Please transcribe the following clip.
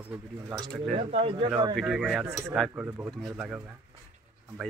आपको video last तक ले। चलो वीडियो को यार सब्सक्राइब कर दो, बहुत मेहनत लगा हुआ है। भाई।